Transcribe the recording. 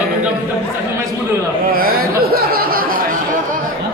Dah main semula lah.